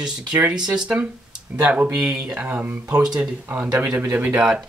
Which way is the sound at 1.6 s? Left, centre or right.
Right.